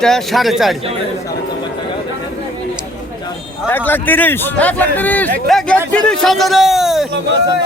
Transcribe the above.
4.5। 1,30,000। 1,30,000। 1,30,000।